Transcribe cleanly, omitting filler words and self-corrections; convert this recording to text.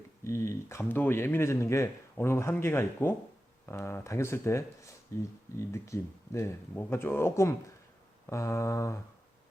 이 감도 예민해지는 게 어느 정도 한계가 있고, 당겼을 때 이 느낌, 네, 뭔가 조금.